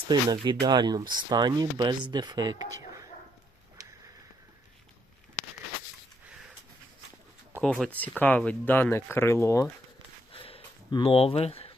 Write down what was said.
Частина в ідеальному стані, без дефектів. Кого цікавить дане крило, нове.